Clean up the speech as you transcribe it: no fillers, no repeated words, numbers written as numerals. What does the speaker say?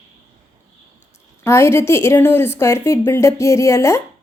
1200 square feet build up ஏரியாவில்.